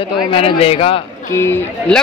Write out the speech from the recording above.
तो मैंने देखा कि लग।